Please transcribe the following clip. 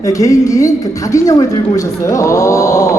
네, 개인기인 그 닭인형을 들고 오셨어요.